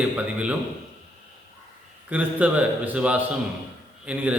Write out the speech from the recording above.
பதிவிலும் கிறிஸ்தவ விசுவாசம் என்கிற